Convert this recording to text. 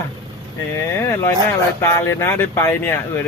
เอ๋ลอยหน้าลอยตาเลยนะได้ไปเนี่ยเออ